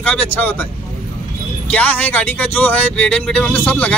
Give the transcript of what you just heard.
का भी अच्छा होता है। क्या है गाड़ी का जो है रेडियम मीडियम हमने सब लगा।